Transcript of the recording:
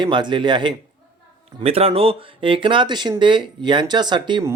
माजलेले आहे. मित्रांनो, एकनाथ शिंदे यांच्यासाठी.